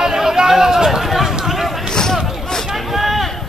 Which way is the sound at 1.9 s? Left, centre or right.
Centre.